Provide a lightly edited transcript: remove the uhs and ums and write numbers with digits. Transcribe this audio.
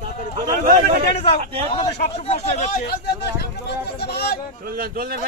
আমাদের সব নষ্ট হয়ে যাচ্ছে। চললেন।